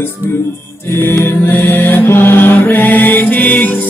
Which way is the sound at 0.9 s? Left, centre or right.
Left.